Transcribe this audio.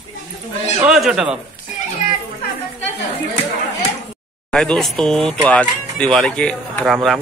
ओ छोटा बाबू। हाय दोस्तों, तो आज दिवाली के राम राम।